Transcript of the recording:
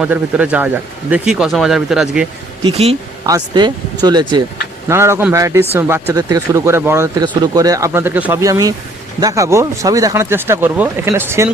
বাজারের ভিতরে যাওয়া যাক, দেখি কসমবাজারের ভিতরে আজকে কী কী আসতে চলেছে। নানা রকম ভ্যারাইটিস, বাচ্চাদের থেকে শুরু করে বড়দের থেকে শুরু করে আপনাদেরকে সবই আমি দেখাবো, সবই দেখানোর চেষ্টা করব। এখানে সেন।